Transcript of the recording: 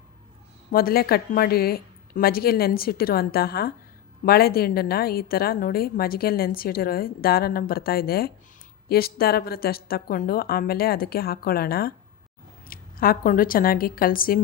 ಮೊದಲೇ ಕಟ್ ಮಾಡಿ ಮಜ್ಜಿಗೆಲಿ ನೆನೆಸಿಟ್ಟಿರುವಂತಹ ಬಾಳೆ ದಿಂಡನ್ನು ಈ ಥರ ನೋಡಿ, ಮಜ್ಜಿಗೆಲಿ ನೆನೆಸಿಟ್ಟಿರೋ ದಾರನ ಬರ್ತಾಯಿದೆ. ಎಷ್ಟು ದಾರ ಬರುತ್ತೆ ಅಷ್ಟು ತಕ್ಕೊಂಡು ಆಮೇಲೆ ಅದಕ್ಕೆ ಹಾಕ್ಕೊಳ್ಳೋಣ. ಹಾಕ್ಕೊಂಡು ಚೆನ್ನಾಗಿ ಕಲಸಿ.